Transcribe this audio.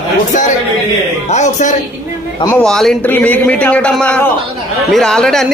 ఒకసారి అమ్మ వాలంటీర్లు మీకు మీటింగ్ ఏంటమ్మా? మీరు ఆల్రెడీ అన్ని.